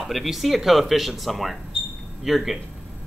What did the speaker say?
But if you see a coefficient somewhere, you're good.